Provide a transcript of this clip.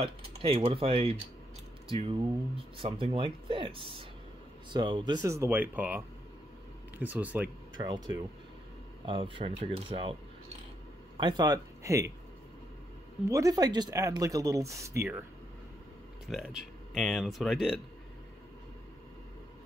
Hey, what if I do something like this? So this is the Whitepaw. This was like trial 2 of trying to figure this out. I thought, hey, what if I just add like a little sphere to the edge? And that's what I did.